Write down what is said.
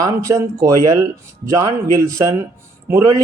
Ramchand Goyal, John Wilson, Murali.